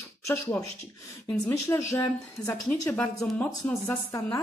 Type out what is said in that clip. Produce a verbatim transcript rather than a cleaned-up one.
przeszłości. Więc myślę, że zaczniecie bardzo mocno zastanawiać